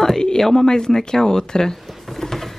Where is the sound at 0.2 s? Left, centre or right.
Left.